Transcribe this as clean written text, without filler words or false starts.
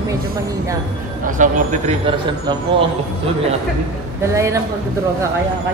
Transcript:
Medyo mahina. Nasa 43% lang po ang puso ni Andy. Dala yan ng pagdodroga kaya.